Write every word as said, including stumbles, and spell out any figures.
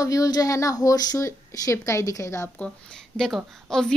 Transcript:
Ovule जो है ना horse shoe shape का ही दिखेगा आपको। देखो।